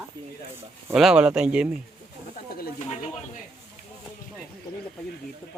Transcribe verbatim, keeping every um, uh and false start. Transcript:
Wala, wala tayong Jimmy. Ba't ang tagal ng generator? Kanina pa yun dito pa.